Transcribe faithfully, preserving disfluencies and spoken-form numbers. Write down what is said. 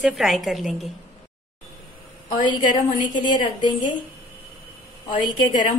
इसे फ्राई कर लेंगे। ऑयल गरम होने के लिए रख देंगे। ऑयल के गरम।